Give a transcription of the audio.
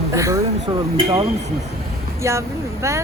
Ya da öyle mi soralım, iddialı mısınız? Ya bilmiyorum. Ben